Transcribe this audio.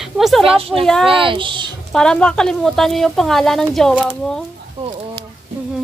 Fresh Masarap po na yan. Fresh. Para makalimutan niyo yung pangalan ng jowa mo. Oo.